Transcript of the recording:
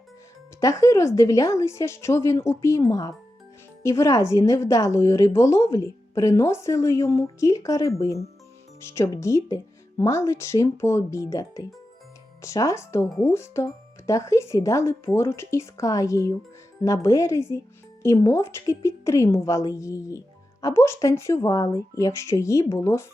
Птахи роздивлялися, що він упіймав, і в разі невдалої риболовлі приносили йому кілька рибин, щоб діти мали чим пообідати. Часто густо птахи сідали поруч із Каєю на березі і мовчки підтримували її, або ж танцювали, якщо їй було.